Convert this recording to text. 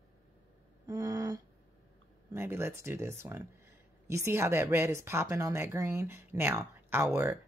Maybe let's do this one. You see how that red is popping on that green? Now, our